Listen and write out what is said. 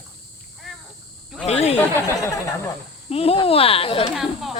เฮ้ย มั่ว